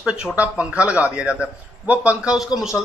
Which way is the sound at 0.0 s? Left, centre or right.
Centre.